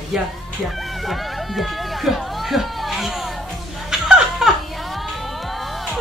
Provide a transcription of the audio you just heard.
Yeah.